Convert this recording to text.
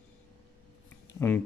În